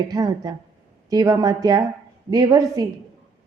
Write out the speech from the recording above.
બેઠા હતા. તેવામાં ત્યાં દેવર્ષિ.